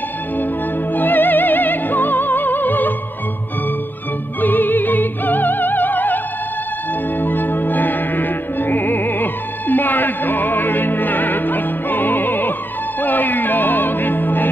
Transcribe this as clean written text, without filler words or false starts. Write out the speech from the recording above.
We go, we go. We go, my darling, let us go. Our love is